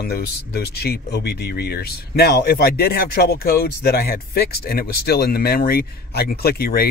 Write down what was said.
On those cheap OBD readers. Now, if I did have trouble codes that I had fixed and it was still in the memory, I can click erase.